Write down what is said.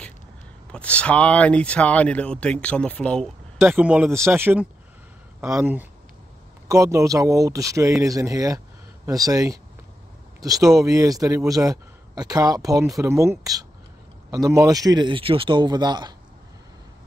But tiny, tiny little dinks on the float. Second one of the session, and God knows how old the strain is in here. And I say, the story is that it was a carp pond for the monks and the monastery that is just over that.